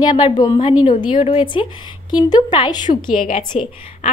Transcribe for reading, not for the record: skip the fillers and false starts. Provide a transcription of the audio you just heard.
আবার ব্রহ্মানী নদীও রয়েছে, কিন্তু প্রায় শুকিয়ে গেছে।